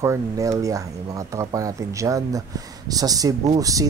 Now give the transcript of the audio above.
Cornelia. Yung mga tropa natin dyan sa Cebu City.